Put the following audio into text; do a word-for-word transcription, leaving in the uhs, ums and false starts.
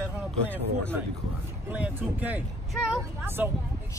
At home playing Fortnite, playing two K. True. So.